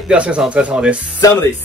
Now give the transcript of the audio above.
では、しゅんさんお疲れ様です。ザムです。